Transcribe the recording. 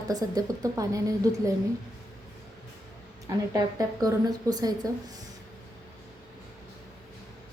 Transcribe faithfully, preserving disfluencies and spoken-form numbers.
आता सध्या फक्त पाण्याने धुतलं आहे मी आणि टॅप टॅप करूनच पुसायचं.